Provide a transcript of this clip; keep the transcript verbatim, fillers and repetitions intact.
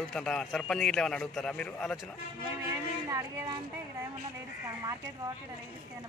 అడుగుతారా సర్పంచ్ గిట్ల ఏమైనా అడుగుతారా మీరు ఆలోచన? మేము ఏమి అడిగేదంటే ఇక్కడ ఏమన్నా లేడీస్ మార్కెట్ కాబట్టి ఇక్కడ లేడీస్కి ఏమైనా.